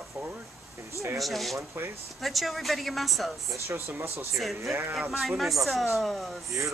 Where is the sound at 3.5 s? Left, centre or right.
Right.